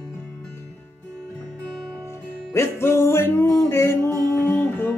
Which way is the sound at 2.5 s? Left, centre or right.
Left.